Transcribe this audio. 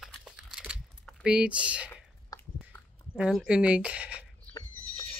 Peach en Uniek.